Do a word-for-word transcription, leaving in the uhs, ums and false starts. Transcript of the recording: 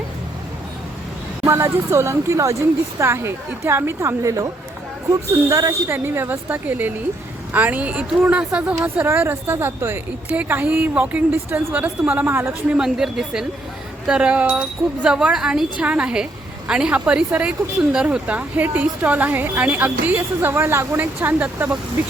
मला जे सोलंकी लॉजिंग दिसतं आहे, इथे आम्ही थांबलेलो. खूप सुंदर अशी त्यांनी व्यवस्था केलेली आणि इथून असा जो हा सरळ रस्ता जातोय, इथे काही वॉकिंग डिस्टन्सवरच तुम्हाला महालक्ष्मी मंदिर दिसेल. तर अ, खूप जवळ आणि छान आहे आणि हा परिसरही खूप सुंदर होता. हे टी स्टॉल आहे आणि अगदी असं जवळ लागून एक छान दत्त.